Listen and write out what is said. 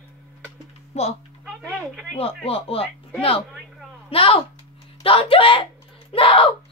What? Hey. What? No. No! Don't do it! No!